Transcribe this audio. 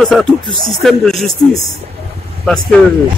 Ça tout le système de justice. Parce que.